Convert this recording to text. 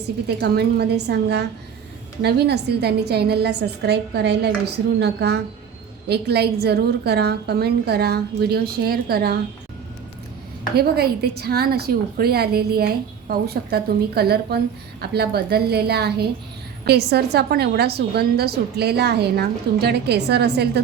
Recipe ते कमेंटमध्ये सांगा. नवीन असतील त्यांनी चॅनलला सबस्क्राईब करायला विसरू नका. एक लाईक जरूर करा, कमेंट करा, व्हिडिओ शेअर करा. हे बघा, इथे छान अशी उकळी आलेली आहे, पाहू शकता तुम्ही. कलर पण आपला बदललेला आहे. केसरचा पण एवढा सुगंध सुटलेला आहे ना. तुमच्याकडे केसर असेल तर.